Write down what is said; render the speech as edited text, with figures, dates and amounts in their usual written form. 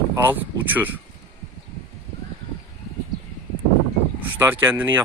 Al, uçur. Kuşlar kendini